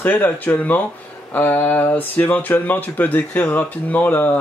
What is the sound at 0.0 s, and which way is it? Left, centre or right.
Speech, left.